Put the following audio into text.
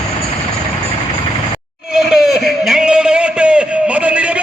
ഞങ്ങളുടെ വോട്ട് മതനിരപേക്ഷ.